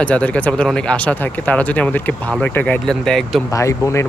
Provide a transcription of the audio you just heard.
যাদের কাছে আমাদের অনেক আশা থাকে, তারা যদি আমাদেরকে ভালো একটা গাইডলাইন দেয়, একদম ভাই বোনের।